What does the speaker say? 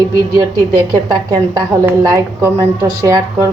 ভিডিওটি দেখে থাকেন তাহলে লাইক, কমেন্ট ও শেয়ার করবেন।